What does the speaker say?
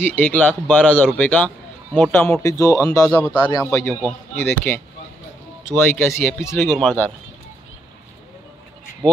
1,12,000 रुपये का मोटा मोटी जो अंदाज़ा बता रहे हैं आप भाइयों को। ये देखें चुवाई कैसी है, पिछले की ओर मारदार।